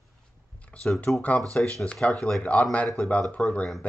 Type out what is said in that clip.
So tool compensation is calculated automatically by the program